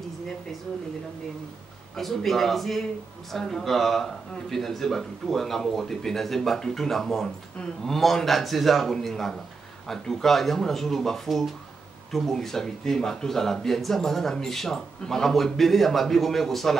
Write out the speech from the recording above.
19 ezolekela ndeni, ezopénaliser? En tout cas, epénaliser bato tu, nga moko te, epénaliser bato tu na monde. Monde entier eza ya koningana. En tout cas, yango nazoloba, faut tobongisa mitema, tozala bien. Nzambe aza na méchant, makambo ebele ya mabe ekomi kosala.